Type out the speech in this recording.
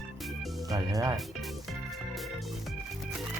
ไก่ใช้ได้